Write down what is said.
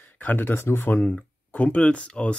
Kannte das nur von Kumpels aus